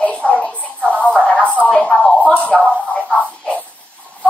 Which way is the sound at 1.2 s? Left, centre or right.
Left.